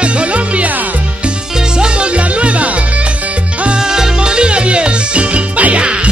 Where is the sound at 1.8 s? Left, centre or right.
Right.